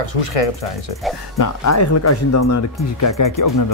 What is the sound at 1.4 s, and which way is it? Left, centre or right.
Speech, left.